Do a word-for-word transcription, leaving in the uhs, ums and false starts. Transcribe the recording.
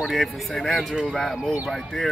forty-eighth and Saint Andrews. I had moved right there.